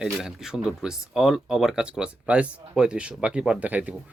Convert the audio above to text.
এই যে দেখেন কি সুন্দর dress, all over কাজ করা আছে। প্রাইস 3500। বাকি পার্ট দেখাই দিব।